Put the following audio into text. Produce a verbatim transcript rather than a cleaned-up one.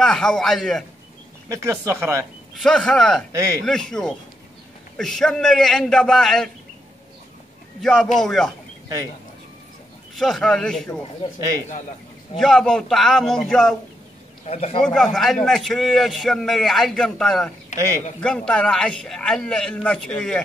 راحوا عليه مثل الصخرة. صخرة. إيه. للشيوخ. الشمري عنده باعر جابوه وياه. اي. صخرة للشيوخ. اي. جابوا طعام وجاو. وقف على المشرية الشمري على القنطرة. اي. قنطرة عش على المشرية.